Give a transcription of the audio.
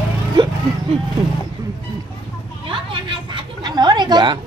Ăn nữa đi con. Dạ.